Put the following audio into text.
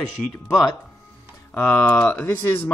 Sheet, but this is